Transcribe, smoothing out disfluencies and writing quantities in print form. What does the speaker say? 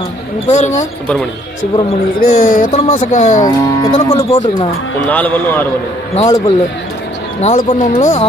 உங்கள் பேருங்க? சுப்பிரமணி. சுப்பிரமணி. இது எத்தனை மாதம், எத்தனை பல்லு போட்டிருக்குண்ணா? 4 பல்லும் 6 பல்லு. 4 பல்லு. 4 பல்லு ஒன்று.